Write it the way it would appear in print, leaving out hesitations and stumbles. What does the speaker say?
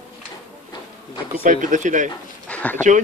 Окупай педофиляй. А чего?